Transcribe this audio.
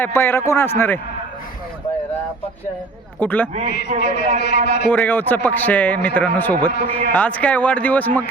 पायरा कोण असणार आहे? कुठलं? कोरेगावचा पक्ष आहे मित्रांनो सोबत. आज काय वाढदिवस मग?